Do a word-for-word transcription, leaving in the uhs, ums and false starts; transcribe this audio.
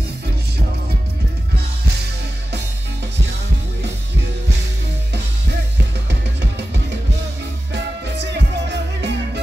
For sure that I jump with you. Hey, jump with you. Let's see you, Florida.